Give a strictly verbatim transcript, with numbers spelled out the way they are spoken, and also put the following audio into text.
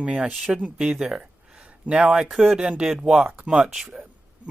Me I shouldn't be there. Now I could and did walk much.